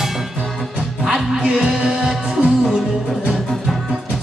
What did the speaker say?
반겨주는.